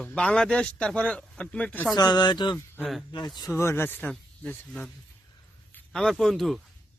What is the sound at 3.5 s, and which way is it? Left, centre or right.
Speech, left.